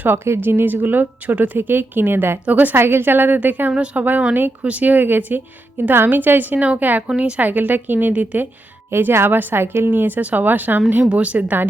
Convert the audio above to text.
শখের জিনিসগুলো ছোট থেকেই কিনে দেয়। তোকে সাইকেল চালাতে দেখে আমরা সবাই অনেক খুশি হয়ে গেছি, কিন্তু আমি চাইছি না ওকে এখনই সাইকেলটা কিনে দিতে। এই যে আবার সাইকেল নিয়ে এসে সবার সামনে বসে দাঁড়িয়ে।